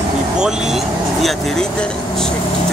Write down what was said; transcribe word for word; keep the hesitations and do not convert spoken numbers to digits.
Η πόλη διατηρείται σε